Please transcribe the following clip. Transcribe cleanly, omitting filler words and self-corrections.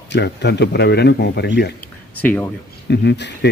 Claro, tanto para verano como para invierno. Sí, obvio.